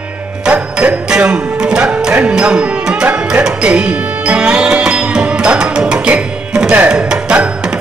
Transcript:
தக்கச்சம் தக்கண்ணம் தக்கத்தை தக்கிட்ட.